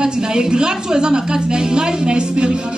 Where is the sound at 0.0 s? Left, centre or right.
Right.